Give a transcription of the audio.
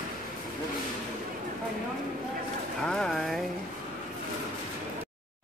Hi.